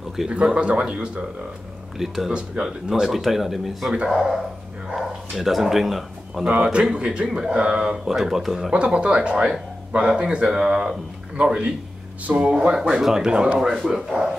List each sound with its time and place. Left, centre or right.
0.3 s speech: centre
2.0 s speech: centre
2.3 s speech: right
2.9 s speech: centre
5.4 s speech: centre
6.4 s speech: right; by 8.7 s centre
8.7 s speech: right
13.6 s speech: centre